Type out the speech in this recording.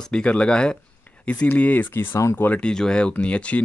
Speaker लगा है, इसीलिए इसकी साउंड क्वालिटी जो है उतनी अच्छी।